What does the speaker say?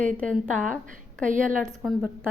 ಐತೆ ಅಂತ ಕೈಯಲ್ಲಿ ಆಡ್ಸ್ಕೊಂಡು ಬರ್ತಾ.